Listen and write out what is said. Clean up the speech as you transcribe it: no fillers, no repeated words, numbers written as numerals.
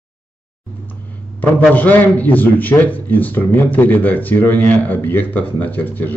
Продолжаем изучать инструменты редактирования объектов на чертеже.